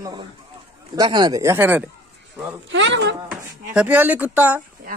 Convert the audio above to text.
দেখা নাই দে, দেখা নাই দে। हैप्पी होली कुत्ता।